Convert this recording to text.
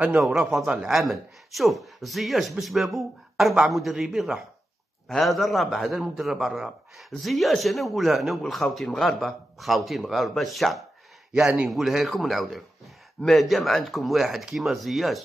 انه رفض العمل. شوف زياش بسببه أربع مدربين راحوا، هذا الرابع، هذا المدرب الرابع زياش. أنا نقولها، أنا نقول خاوتي المغاربة، خاوتي المغاربة الشعب، يعني نقولها لكم ونعاودها لكم، ما دام عندكم واحد كيما زياش.